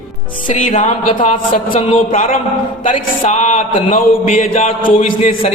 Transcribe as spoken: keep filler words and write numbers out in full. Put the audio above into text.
શ્રી રામકથા સત્સંગનો પ્રારંભ તારીખ સાત નવ બે હજાર ચોવીસને.